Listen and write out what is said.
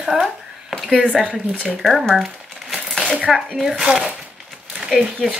Ik weet het eigenlijk niet zeker, maar ik ga in ieder geval eventjes